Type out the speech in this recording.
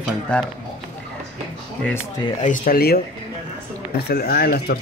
Faltar. Ahí está Lío. Ahí está, las tortillas.